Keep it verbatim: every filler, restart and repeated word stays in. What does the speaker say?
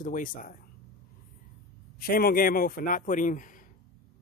The wayside. Shame on Gamo for not putting.